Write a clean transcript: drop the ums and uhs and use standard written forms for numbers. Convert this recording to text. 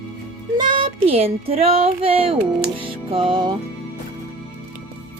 Na piętrowe łóżko.